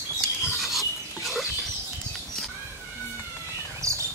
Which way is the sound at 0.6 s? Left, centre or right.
Centre.